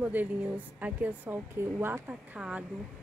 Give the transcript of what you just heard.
Modelinhos, aqui é só o que? O atacado.